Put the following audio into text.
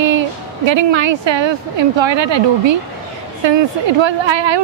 Getting myself employed at Adobe, since it was, I